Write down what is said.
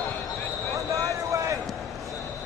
One either way.